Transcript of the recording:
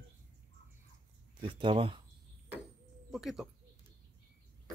Sí estaba un poquito.